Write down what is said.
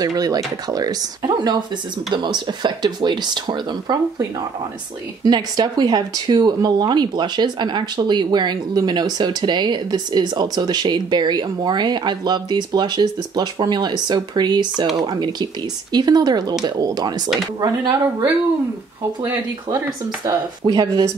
I really like the colors. I don't know if this is the most effective way to store them. Probably not, honestly. Next up, we have two Milani blushes. I'm actually wearing Luminoso today. This is also the shade Berry Amore. I love these blushes. This blush formula is so pretty, so I'm gonna keep these, even though they're a little bit old, honestly. Running out of room. Hopefully I declutter some stuff. We have this